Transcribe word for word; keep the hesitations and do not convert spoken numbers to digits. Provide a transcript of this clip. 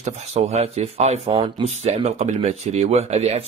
تفحصوا هاتف ايفون مستعمل قبل ما تشريوه. هذه.